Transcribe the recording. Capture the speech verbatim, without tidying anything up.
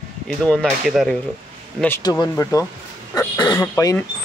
ಇದು ಒಂದು ಹಾಕಿದ್ದಾರೆ ಇವರು. ನೆಕ್ಸ್ಟು ಬಂದುಬಿಟ್ಟು ಪೈನ್.